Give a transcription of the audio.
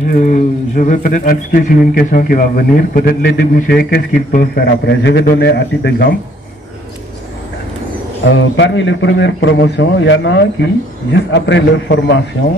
Je vais peut-être anticiper sur une question qui va venir, peut-être les débouchés, qu'est-ce qu'ils peuvent faire après. Je vais donner à titre d'exemple. Parmi les premières promotions, il y en a qui, juste après leur formation,